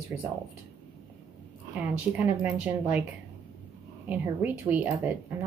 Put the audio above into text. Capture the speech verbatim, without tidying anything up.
Resolved. And she kind of mentioned, like, in her retweet of it, I'm not